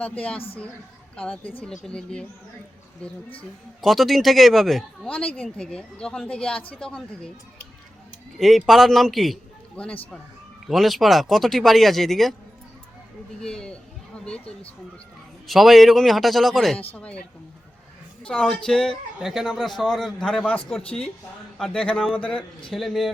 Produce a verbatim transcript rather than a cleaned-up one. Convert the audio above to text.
কাদাতে আসছি, কাদাতে ছেলে পেলে নিয়ে বের হচ্ছি। কতদিন থেকে এইভাবে? অনেক দিন থেকে, যখন থেকে আছি তখন থেকেই। এই পাড়ার নাম কি? গণেশপাড়া। গণেশপাড়া। কতটি বাড়ি আছে এদিকে? ওদিকে হবে চল্লিশ পঞ্চাশ টাকা। সবাই এরকমই হাঁটাচলা করে? হ্যাঁ, সবাই এরকম। সমস্যা হচ্ছে, দেখেন আমরা শহরের ধারে বাস করছি, আর দেখেন আমাদের ছেলে মেয়ে।